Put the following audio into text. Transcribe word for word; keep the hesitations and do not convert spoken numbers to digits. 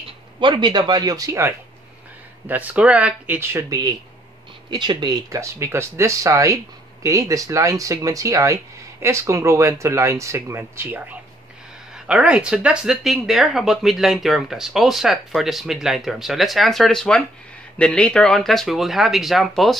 What would be the value of C I? That's correct. It should be eight. It should be eight, class, because this side, okay, this line segment C I is congruent to line segment G I. Alright, so that's the thing there about midline theorem, class. All set for this midline theorem. So let's answer this one. Then later on, class, we will have examples.